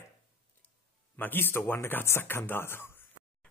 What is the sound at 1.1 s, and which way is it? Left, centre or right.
A man's voice, left.